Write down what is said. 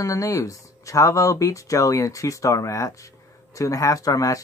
In the news, Chavo beats Joey in a 2-star match. 2.5-star match.